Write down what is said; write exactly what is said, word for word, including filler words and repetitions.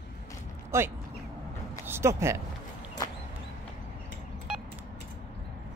Oi! Stop it!